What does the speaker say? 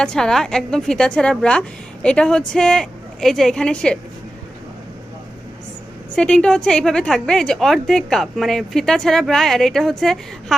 ছাড়া, একদম ফিতা ছাড়া ব্রা। এটা হচ্ছে এই যে এখানে সেটিংটা হচ্ছে এইভাবে থাকবে, এই যে অর্ধেক কাপ, মানে ফিতা ছাড়া ব্রা। আর এটা হচ্ছে।